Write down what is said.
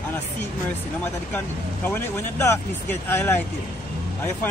And I seek mercy, no matter the condition. Because when the darkness get highlighted, and you find